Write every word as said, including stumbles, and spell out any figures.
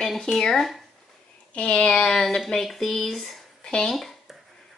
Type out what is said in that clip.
And here, and make these pink.